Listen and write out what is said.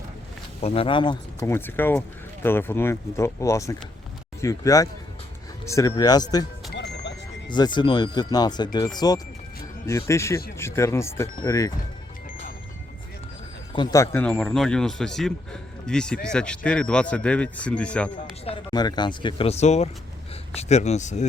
Панорама. Кому цікаво, телефонуємо до власника. Q5 сріблястий за ціною 15 900, 2014 рік. Контактний номер 097 254 29 70. Американський кросовер 14.